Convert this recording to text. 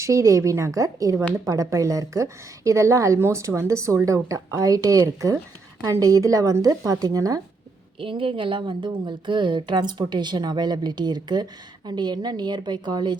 ஸ்ரீதேவி நகர். இது வந்து படப்பையில் இருக்குது. இதெல்லாம் ஆல்மோஸ்ட் வந்து சோல்ட் அவுட் ஆகிட்டே இருக்குது. அண்டு இதில் வந்து பார்த்திங்கன்னா எங்கெங்கெல்லாம் வந்து உங்களுக்கு டிரான்ஸ்போர்ட்டேஷன் அவைலபிலிட்டி இருக்குது, அண்டு என்ன நியர்பை காலேஜ்.